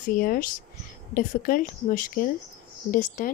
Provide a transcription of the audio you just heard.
Fears, difficult मुश्किल, distant.